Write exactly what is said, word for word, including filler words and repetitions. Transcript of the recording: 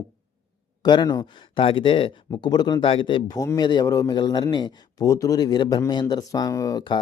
ముక్కరను తాకితే ముక్కుపుడకను తాకితే భూమి మీద ఎవరో మిగలనరని పోతులూరి వీరబ్రహ్మేంద్ర స్వామి.